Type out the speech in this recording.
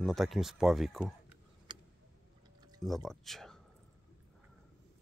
Na takim spławiku. Zobaczcie.